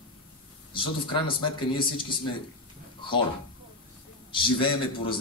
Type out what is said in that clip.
Защото в крайна сметка ние всички сме хора. Живееме по